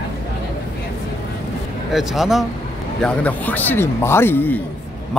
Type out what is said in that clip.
에, 자나? 야, 근데 확실히 말이.